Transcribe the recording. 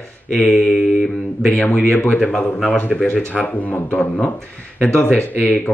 Venía muy bien porque te embadurnabas y te podías echar un montón, ¿no? Entonces,